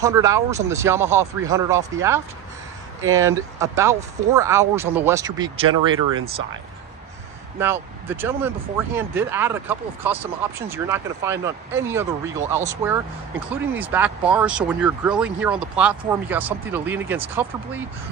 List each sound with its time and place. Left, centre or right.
0.0 s speech: centre
7.5 s speech: centre